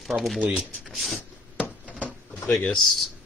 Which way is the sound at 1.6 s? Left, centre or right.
Left.